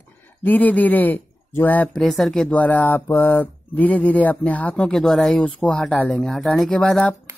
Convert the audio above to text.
धीरे धीरे जो है प्रेशर के द्वारा आप धीरे धीरे अपने हाथों के द्वारा ही उसको हटा लेंगे। हटाने के बाद आप